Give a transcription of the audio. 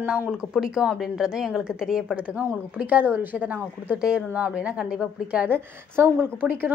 உங்களுக்கு பிடிக்கும் அப்படின்றதும் எங்களுக்கு தெரியப்படுத்துங்க. உங்களுக்கு பிடிக்காத ஒரு விஷயத்தை நாங்கள் கொடுத்துட்டே இருந்தோம் அப்படின்னா கண்டிப்பாக பிடிக்காது. ஸோ உங்களுக்கு பிடிக்கணும்.